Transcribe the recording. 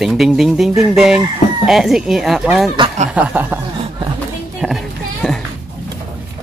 Ding, ding, ding, ding, ding, ding. Eh, si, I, A, one.